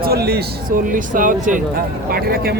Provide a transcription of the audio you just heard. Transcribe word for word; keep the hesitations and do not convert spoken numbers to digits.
চল্লিশ। চল্লিশ চা হচ্ছে। পাটিরা কেমন?